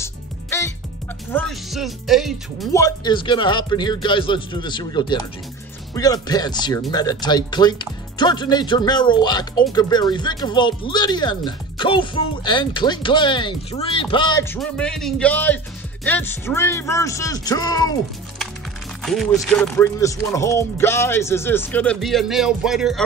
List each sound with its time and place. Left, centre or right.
0.0 s music: centre
1.3 s speech: centre
2.7 s speech: centre
19.4 s speech: centre